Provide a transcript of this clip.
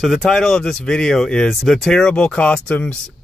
So the title of this video is The Terrible Costumes